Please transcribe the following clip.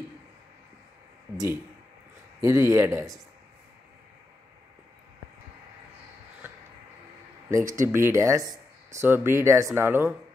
G, இது A dash. Next B dash. So B டேஷ்னாலும்.